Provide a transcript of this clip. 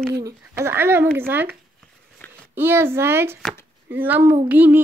Also alle haben gesagt, ihr seid Lamborghini.